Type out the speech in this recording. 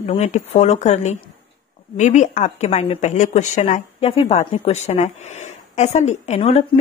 लोगों ने tip follow कर ली, मे बी आपके माइंड में पहले क्वेश्चन आए या फिर बाद में क्वेश्चन आए। ऐसा एनवलप में।